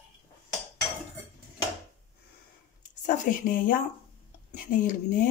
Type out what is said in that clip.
صافي هنايا البنات.